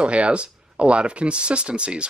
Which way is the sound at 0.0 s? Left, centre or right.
Right.